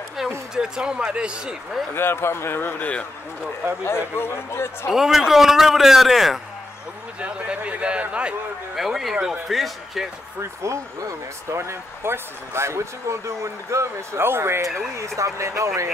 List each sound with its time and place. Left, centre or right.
0.2 s a sound: centre
0.6 s a man's voice: centre
2.0 s speech: left
4.9 s a man's voice: centre
7.2 s a man's voice: centre
8.7 s a man's voice: centre
9.1 s a man's voice: centre
9.5 s a man's voice: centre
10.4 s speech: right
15.0 s speech: right